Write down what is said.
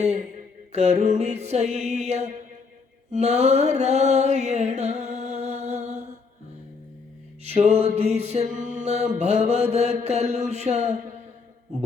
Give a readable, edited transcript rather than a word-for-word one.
ಕರುಣಿಸಯ್ಯ Narayana. ಶೋಧಿಸನ್ನ ಭವದ ಕಲುಷ.